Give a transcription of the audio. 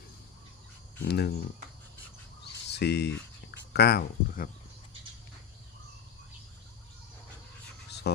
149นะครับ